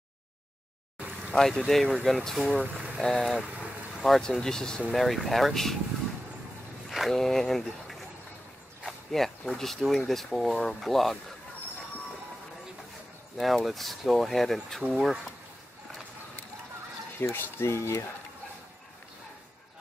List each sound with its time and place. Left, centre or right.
1.3 s speech: centre
6.9 s speech: centre
13.4 s speech: centre
17.2 s speech: left